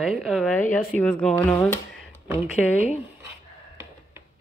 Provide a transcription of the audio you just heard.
All right, y'all see what's going on. Okay.